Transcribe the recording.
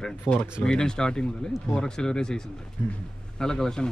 4XL. Medium starting മുതൽ 4XL വരെ size ഉണ്ട്. നല്ല കളക്ഷൻ.